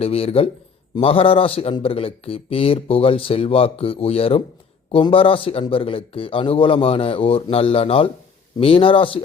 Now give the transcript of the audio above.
மகர ராசி அன்பர்களுக்கு பேர் புகழ் செல்வாக்கு உயரும். கும்பராசி அன்பர்களுக்கு அனுகூலமான ஓர் நல்ல நாள். மீனராசி.